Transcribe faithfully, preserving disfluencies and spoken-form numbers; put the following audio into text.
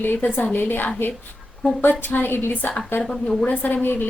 इथं झालेले आहेत. खूपच छान इडलीचा आकार पण एवढ्या साऱ्या मी इडल्या.